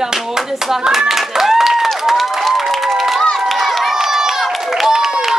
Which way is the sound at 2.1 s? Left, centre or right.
Centre.